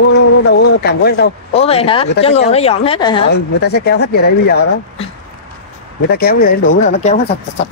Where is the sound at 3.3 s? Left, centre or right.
Left.